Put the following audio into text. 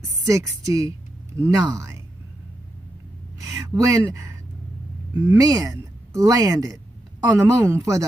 69, when men landed on the moon for the